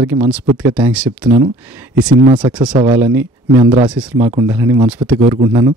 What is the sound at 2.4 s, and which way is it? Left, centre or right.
Speech, centre.